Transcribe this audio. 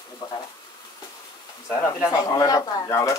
ไม่บอกละ ใส่เราที่แล้ว เอาเลยครับ ยาวเลย